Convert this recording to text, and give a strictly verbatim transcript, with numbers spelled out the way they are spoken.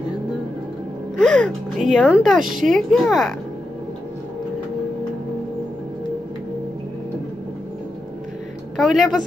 E anda, chega! Cauê, você.